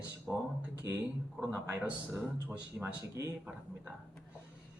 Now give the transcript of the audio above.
하시고 특히 코로나 바이러스 조심하시기 바랍니다.